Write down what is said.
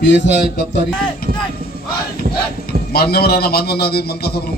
PSI दप्तरी मान्यवरांना मानवंदना देत म्हणता.